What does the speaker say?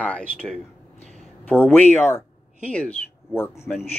To. For we are His workmanship.